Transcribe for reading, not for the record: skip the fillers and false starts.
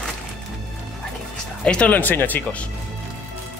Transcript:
Aquí está. Esto os lo enseño, chicos.